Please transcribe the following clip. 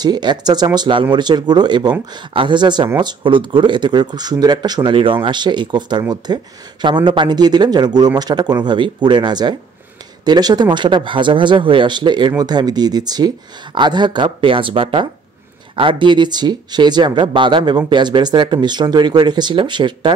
1 চা চামচ লাল মরিচের গুঁড়ো এবং আধা চা চামচ হলুদ গুঁড়ো। এতে করে খুব সুন্দর একটা সোনালি রং আসে এই কোফতার মধ্যে। সামান্য পানি দিয়ে দিলাম যেন গুঁড়ো মশলাটা কোনোভাবেই পুড়ে না যায়। তেলের সাথে মশলাটা ভাজা ভাজা হয়ে আসলে এর মধ্যে আমি দিয়ে দিচ্ছি আধা কাপ পেঁয়াজ বাটা, আর দিয়ে দিচ্ছি সেই যে আমরা বাদাম এবং পেঁয়াজ বেরেস্তার একটা মিশ্রণ তৈরি করে রেখেছিলাম সেটা।